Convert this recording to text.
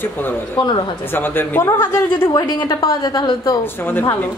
15,000। 15,000। আমাদের 15,000 যদি ওয়েডিং এটা পাওয়া যায় তাহলে তো ভালো।